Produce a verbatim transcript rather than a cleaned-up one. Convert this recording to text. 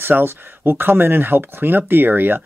Cells will come in and help clean up the area.